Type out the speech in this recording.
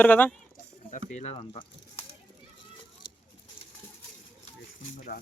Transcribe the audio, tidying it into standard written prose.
కదా. అంతా ఫెయిల్ అదంతా.